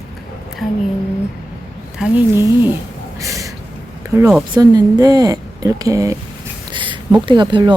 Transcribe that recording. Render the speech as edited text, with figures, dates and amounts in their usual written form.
당인이 별로 없었는데 이렇게 목대가 별로.